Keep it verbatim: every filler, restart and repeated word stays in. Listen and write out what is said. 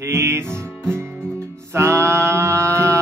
Peace. Sign.